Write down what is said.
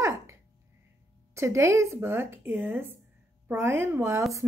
Back. Today's book is Brian Wilde's.